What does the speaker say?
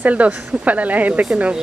Es el 2 para la gente que no.